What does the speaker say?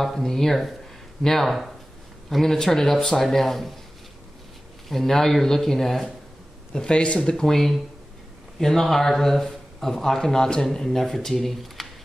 Up in the year. Now, I'm going to turn it upside down. And now you're looking at the face of the queen in the hieroglyph of Akhenaten and Nefertiti.